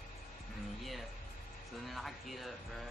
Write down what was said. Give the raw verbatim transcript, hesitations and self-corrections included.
And yeah, so then I get up, bro.